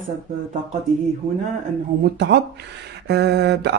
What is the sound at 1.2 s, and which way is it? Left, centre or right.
Speech, centre.